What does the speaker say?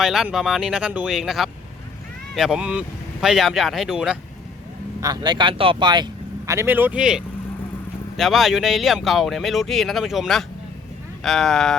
ลั่นประมาณนี้นะท่านดูเองนะครับ เนี่ยผมพยายามจะอ่านให้ดูนะ อ่ะรายการต่อไป อันนี้ไม่รู้ที่ แต่ว่าอยู่ในเลี่ยมเก่าเนี่ยไม่รู้ที่นะท่านผู้ชมนะ